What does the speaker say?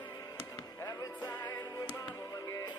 Every time we marvel again.